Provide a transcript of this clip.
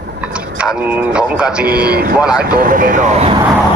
อันผมก็สิบ่หลายตัวไปเลยเนาะ